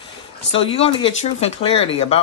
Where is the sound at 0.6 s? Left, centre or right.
Centre.